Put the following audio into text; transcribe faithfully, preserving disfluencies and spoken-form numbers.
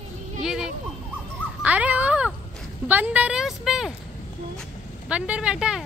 ये देख, अरे वो बंदर है उसमें, बंदर बैठा है।